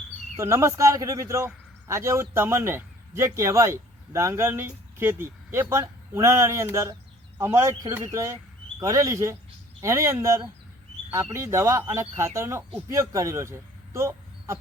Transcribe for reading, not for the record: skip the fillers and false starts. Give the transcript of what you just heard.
તો નમસ્કાર ખેડૂત મિત્રો, આજે હું તમને જે કહેવાય ડાંગરની ખેતી એ પણ ઉનાળાની અંદર અમારા એક ખેડૂત મિત્રોએ કરેલી છે. એની અંદર આપણી દવા અને ખાતરનો ઉપયોગ કરેલો છે. તો આ